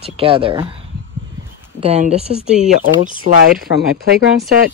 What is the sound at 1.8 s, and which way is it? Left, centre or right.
Speech, right.